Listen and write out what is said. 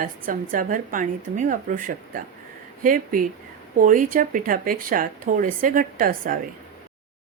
चमचाभर पाणी तुम्ही वापरू शकता. हे पीठ पोळीच्या पिठापेक्षा थोडेसे घट्ट असावे.